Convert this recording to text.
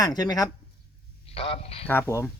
างใช่ไหมครับ ครับ ครับผม